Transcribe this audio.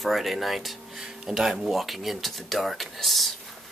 Friday night, and I am walking into the darkness.